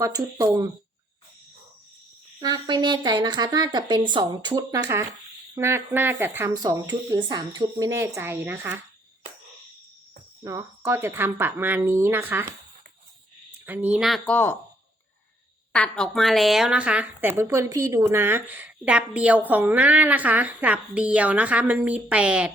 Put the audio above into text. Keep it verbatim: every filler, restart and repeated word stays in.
ก็ชุดตรง นาคไม่แน่ใจนะคะ น่าจะเป็นสองชุดนะคะ นาคน่าจะทำสองชุดหรือสามชุดไม่แน่ใจนะคะ เนาะก็จะทำประมาณนี้นะคะ อันนี้นาคก็ ตัดออกมาแล้วนะคะ แต่เพื่อนๆพี่ดูนะ ดับเดียวของหน้านะคะ ดับเดียวนะคะ มันมีแปด